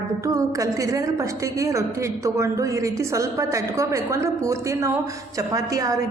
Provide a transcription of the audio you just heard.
ಬಿಟ್ಟು ಕಲ್ತಿದ್ರೆ ಅಂದ್ರೆ ಫಸ್ಟಿಗೆ ರೊಟ್ಟಿ ಹಿಟ್ಟು ತೊಗೊಂಡು ಈ ರೀತಿ ಸ್ವಲ್ಪ ತಟ್ಕೋಬೇಕು. ಅಂದ್ರೆ ಪೂರ್ತಿ ನಾವು ಚಪಾತಿ ಯಾವ ರೀತಿ.